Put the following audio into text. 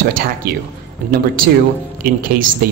To attack you. And number two, in case they